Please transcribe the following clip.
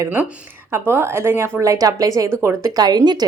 അപ്പോൾ ഇത് ഞാൻ ഫുള്ളായിട്ട് അപ്ലൈ ചെയ്ത് കൊടുത്ത് കഴിഞ്ഞിട്ട്.